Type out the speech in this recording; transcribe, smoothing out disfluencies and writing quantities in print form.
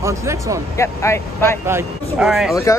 On to the next one. Yep, all right, bye. Bye. All right.